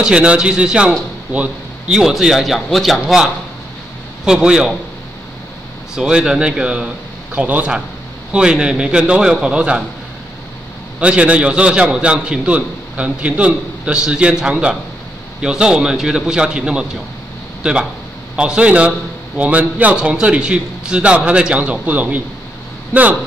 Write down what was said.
而且呢，其实像我以我自己来讲，我讲话会不会有所谓的那个口头禅？会呢，每个人都会有口头禅。而且呢，有时候像我这样停顿，可能停顿的时间长短，有时候我们觉得不需要停那么久，对吧？好，所以呢，我们要从这里去知道他在讲什么不容易。那。